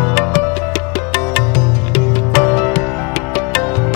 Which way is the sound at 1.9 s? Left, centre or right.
Centre.